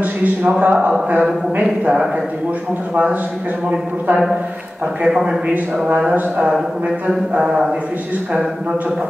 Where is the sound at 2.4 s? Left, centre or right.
Right.